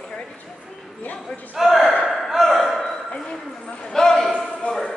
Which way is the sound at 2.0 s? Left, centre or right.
Centre.